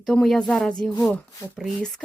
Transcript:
Тому я зараз його оприскаю.